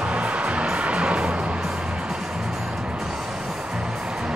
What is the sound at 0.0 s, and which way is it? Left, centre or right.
Music, right.